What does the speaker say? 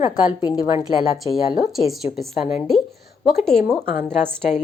రకాల పిండి వంటలు ఎలా చేయాలో చేసి చూపిస్తానండి. ఒకటేమో ఆంధ్ర స్టైల్.